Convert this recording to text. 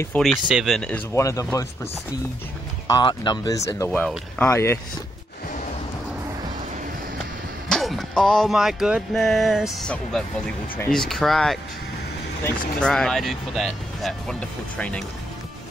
47 is one of the most prestige art numbers in the world. Ah, yes. Boom. Oh my goodness. So all that volleyball training. He's cracked. Thanks, Mr. Naidu, for that wonderful training.